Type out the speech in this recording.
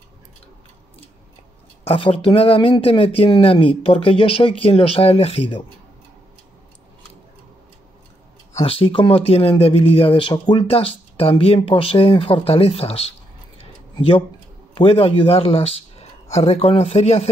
Afortunadamente me tienen a mí, porque yo soy quien los ha elegido. Así como tienen debilidades ocultas, también poseen fortalezas. Yo puedo ayudarlas a reconocer y aceptar.